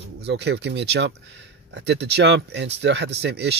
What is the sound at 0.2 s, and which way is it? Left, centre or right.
Speech, right.